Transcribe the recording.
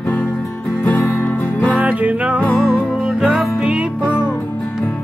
Imagine all the people.